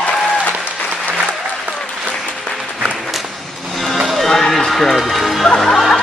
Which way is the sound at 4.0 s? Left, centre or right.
Centre.